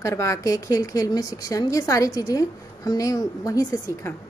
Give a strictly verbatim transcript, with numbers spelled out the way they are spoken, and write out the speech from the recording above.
करवा के खेल खेल में शिक्षण, ये सारी चीज़ें हमने वहीं से सीखा।